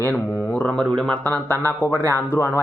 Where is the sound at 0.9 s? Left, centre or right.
Centre.